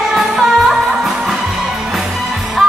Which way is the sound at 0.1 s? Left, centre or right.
Centre.